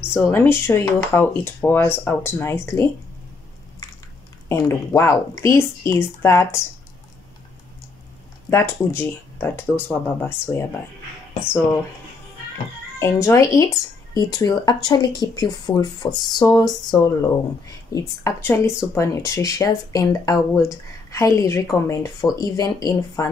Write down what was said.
So let me show you how it pours out nicely. And wow, this is that uji that those Wababas swear by. So enjoy it. It will actually keep you full for so long. It's actually super nutritious, and I would highly recommend for even infants.